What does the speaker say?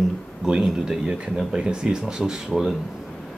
Going into the ear canal, but you can see it's not so swollen.